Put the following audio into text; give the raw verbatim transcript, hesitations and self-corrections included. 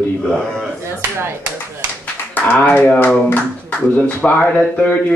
D Black. That's right. That's right. I um, was inspired that third year.